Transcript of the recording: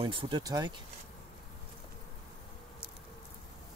Neuen Futterteig.